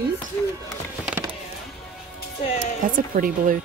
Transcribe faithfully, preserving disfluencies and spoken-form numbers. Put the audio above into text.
That's a pretty blue.